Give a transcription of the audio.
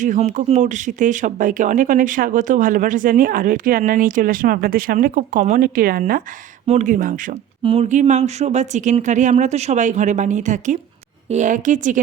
Home cook মৌটুসিতে সবাইকে অনেক অনেক স্বাগত, ভালোবাসা জানিয়ে আরও একটি রান্না নিয়ে চলে আসলাম আপনাদের সামনে। খুব কমন একটি রান্না, মুরগির মাংস। মুরগির মাংস বা চিকেন কারি আমরা তো সবাই ঘরে বানিয়ে থাকি। এই একই চিকেন।